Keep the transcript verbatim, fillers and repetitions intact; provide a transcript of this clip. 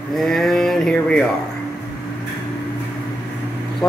And here we are.